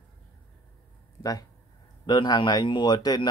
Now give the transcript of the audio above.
Đây, đơn hàng này anh mua trên.